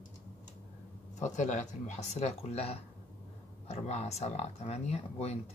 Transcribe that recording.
فطلعت المحصلة كلها 478.